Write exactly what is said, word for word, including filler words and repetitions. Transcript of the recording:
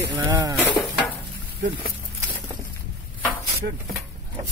Nah. Dun. Dun.